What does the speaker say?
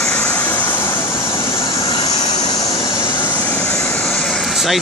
Side.